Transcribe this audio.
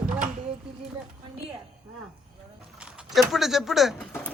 ചെപ്പിട് ചെപ്പിട്.